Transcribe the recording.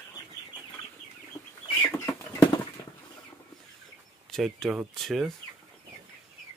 চারটা হচ্ছে।